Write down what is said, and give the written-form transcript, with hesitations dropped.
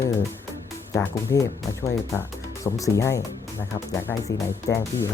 อร์ จากกรุงเทพมาช่วยผสมสีให้นะครับ อยากได้สีไหนแจ้งพี่